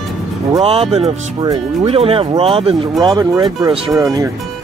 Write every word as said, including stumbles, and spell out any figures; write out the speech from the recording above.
Robin of spring. We don't have robins, robin redbreasts around here.